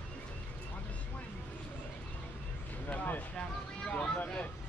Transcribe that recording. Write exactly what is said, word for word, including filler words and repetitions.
On the swing. That mitt. Two outs. That mitt.